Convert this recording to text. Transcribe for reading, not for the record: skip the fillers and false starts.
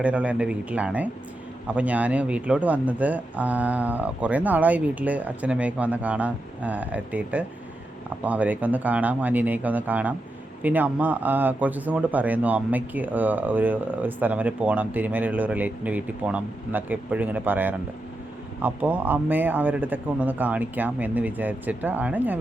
കടയിലുള്ള എന്റെ വീട്ടിലാണ്. അപ്പോൾ ഞാൻ വീട്ടിലോട്ട് വന്നത് കുറേ നാളായി വീട്ടിൽ അച്ഛനമ്മയൊക്കെ വന്ന് കാണാൻ എത്തിയിട്ട്. അപ്പോൾ അവരെയൊക്കെ ഒന്ന് കാണാം, അനിയനെയൊക്കെ ഒന്ന് കാണാം. പിന്നെ അമ്മ കുറച്ച് ദിവസം കൊണ്ട് പറയുന്നു അമ്മയ്ക്ക് ഒരു ഒരു സ്ഥലം വരെ പോകണം, തിരുമലയുള്ള റിലേറ്റീവിന്റെ വീട്ടിൽ പോകണം എന്നൊക്കെ എപ്പോഴും ഇങ്ങനെ പറയാറുണ്ട്. അപ്പോൾ അമ്മയെ അവരുടെ അടുത്തൊക്കെ കൊണ്ടൊന്ന് കാണിക്കാം എന്ന് വിചാരിച്ചിട്ട് ആണ് ഞാൻ.